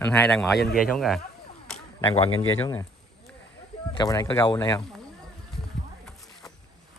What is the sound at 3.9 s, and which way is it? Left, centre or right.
Speech, centre.